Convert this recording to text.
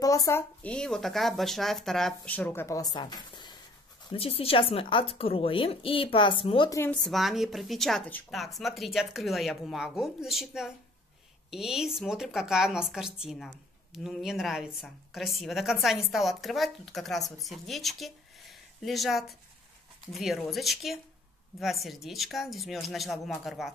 Полоса и вот такая большая вторая широкая полоса. Значит, сейчас мы откроем и посмотрим с вами пропечаточку. Так, смотрите, открыла я бумагу защитную. И смотрим, какая у нас картина. Ну, мне нравится. Красиво. До конца не стала открывать. Тут как раз вот сердечки лежат. Две розочки, два сердечка. Здесь у меня уже начала бумага рваться.